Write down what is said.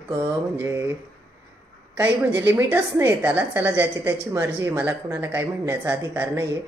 म्हणजे काही म्हणजे लिमिटच नाही त्याला. चला, ज्याची त्याची मर्जी आहे, मला कुणाला काही म्हणण्याचा अधिकार नाही आहे.